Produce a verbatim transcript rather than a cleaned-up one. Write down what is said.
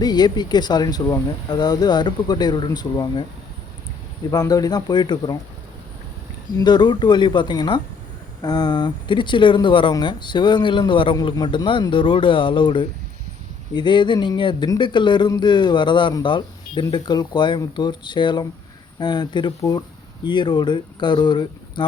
APK சாலைன்னு சொல்லுவாங்க, அதாவது அருப்புக்கோட்டை ரோடுன்னு சொல்லுவாங்க. இப்போ அந்த வழி தான் போயிட்டுருக்குறோம். இந்த ரூட்டு வழி பார்த்திங்கன்னா திருச்சியிலேருந்து வரவங்க, சிவகங்கையிலேருந்து வரவங்களுக்கு மட்டும்தான் இந்த ரோடு அலௌடு. இதே இது நீங்கள் திண்டுக்கல்லேருந்து வரதா இருந்தால் திண்டுக்கல், கோயம்புத்தூர், சேலம், திருப்பூர், ஈரோடு, கரூர்.